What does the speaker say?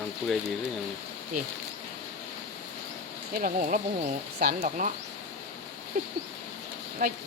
นังเปื่อยดีคือหยัง ติ เฮ็ดละโงกเราบ่ฮู้สันดอกเนาะ เรา